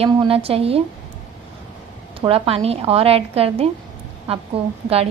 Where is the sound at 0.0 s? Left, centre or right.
Right.